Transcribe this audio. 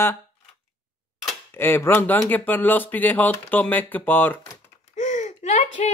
È pronto anche per l'ospite Otto McPork. Là c'è.